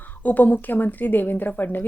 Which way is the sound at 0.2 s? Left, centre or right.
Left.